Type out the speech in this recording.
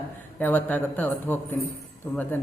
ಯಾವತ್ತಾಗುತ್ತೋ ಅವತ್ತು ಹೋಗ್ತೀನಿ. ತುಂಬ ಧನ್ಯವಾದ.